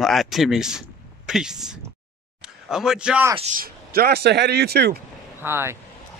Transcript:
At Timmy's. Peace. I'm with Josh. Josh, say hi to YouTube. Hi.